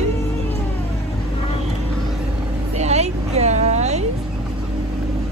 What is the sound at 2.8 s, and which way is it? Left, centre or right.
Vehicle, centre.